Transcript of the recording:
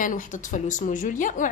كان واحد الطفل اسمه جوليان.